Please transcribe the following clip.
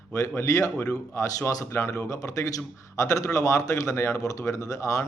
വലിയ ഒരു ആശ്വാസത്തിലാണ് ലോകം. പ്രത്യേകിച്ചും അത്തരത്തിലുള്ള വാർത്തകൾ തന്നെയാണ് പുറത്തു വരുന്നത്.